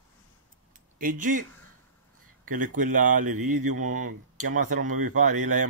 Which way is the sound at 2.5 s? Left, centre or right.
Right.